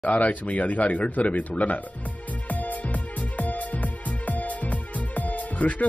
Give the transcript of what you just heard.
ஆராய்ச்சி மைய அதிகாரிகள் தெரிவித்துள்ளனர்.